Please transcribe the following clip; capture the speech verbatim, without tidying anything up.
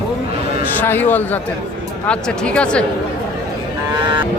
শাহিওয়াল জাতের। আচ্ছা, ঠিক আছে।